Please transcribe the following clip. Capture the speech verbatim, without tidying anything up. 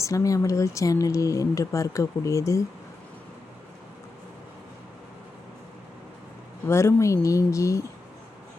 இஸ்லாமிய அமல்கள் சேனலில் இன்று பார்க்கக்கூடியது வறுமை நீங்கி.